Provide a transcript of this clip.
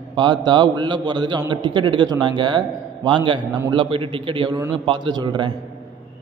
பார்த்தா உள்ளே போகிறதுக்கு அவங்க டிக்கெட் எடுக்க சொன்னாங்க. வாங்க நம்ம உள்ளே போயிட்டு டிக்கெட் எவ்வளோன்னு பார்த்துட்டு சொல்கிறேன்.